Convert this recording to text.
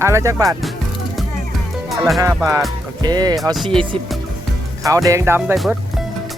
อันละจักบาท อันละ 5 บาท โอเค เอา 40 ขาวแดงดำได้เบิด